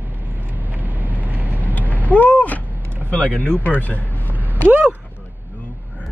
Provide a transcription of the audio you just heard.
Woo! I feel like a new person. Woo! I feel like a new person.